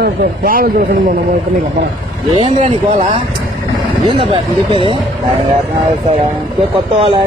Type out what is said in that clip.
ఏంద్రా నీ గోల? ఏందబ్బా చెప్పేది? కొత్త వాళ్ళ.